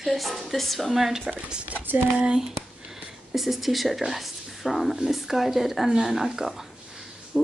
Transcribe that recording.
This is what I'm wearing to breakfast today. This is t-shirt dress from Missguided, and then I've got